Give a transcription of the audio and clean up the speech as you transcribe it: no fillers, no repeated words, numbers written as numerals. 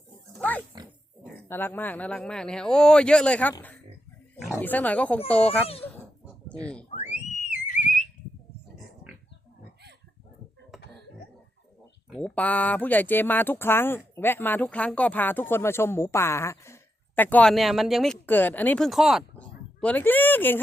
น่ารักมากน่ารักมากนี่ฮะโอ้เยอะเลยครับ อีกสักหน่อยก็คงโตครับ นี่ หมูป่าผู้ใหญ่เจมาทุกครั้ง แวะมาทุกครั้งก็พาทุกคนมาชมหมูป่าฮะ แต่ก่อนเนี่ยมันยังไม่เกิดอันนี้เพิ่งคลอด ตัวเล็กๆเอง